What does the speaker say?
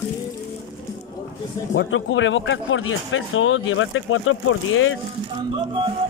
4 cubrebocas por 10 pesos. Llévate 4 por 10.